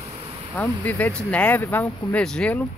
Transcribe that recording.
Vamos viver de neve, vamos comer gelo.